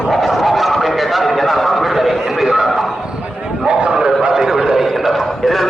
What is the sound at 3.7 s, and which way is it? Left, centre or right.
Bow-wow, centre.